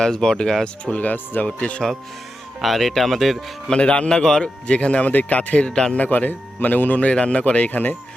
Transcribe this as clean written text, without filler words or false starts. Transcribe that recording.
গাছ, বট গাছ, ফুল গাছ যাবতীয় সব। আর এটা আমাদের মানে রান্নাঘর, যেখানে আমাদের কাঠের রান্না করে, মানে উনুনে রান্না করে এখানে।